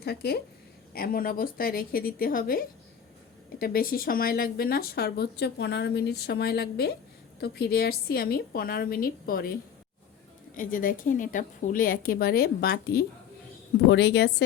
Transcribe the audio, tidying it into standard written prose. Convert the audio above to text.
থাকে এমন অবস্থায় রেখে দিতে হবে। এটা বেশি সময় লাগবে না, সর্বোচ্চ 15 মিনিট সময় লাগবে। তো ফিরে আসছি আমি 15 মিনিট পরে। এই যে দেখেন, এটা ফুলে একেবারে বাটি ভরে গেছে।